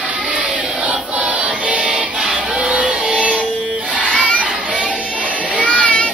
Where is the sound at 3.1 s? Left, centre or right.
Right.